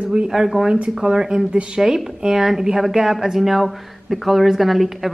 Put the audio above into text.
We are going to color in the shape, and if you have a gap, as you know, the color is gonna leak everywhere.